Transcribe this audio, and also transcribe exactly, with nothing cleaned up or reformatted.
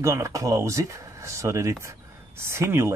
Gonna close it so that it simulates.